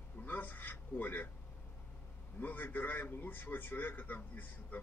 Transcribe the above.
У нас в школе мы выбираем лучшего человека там из там,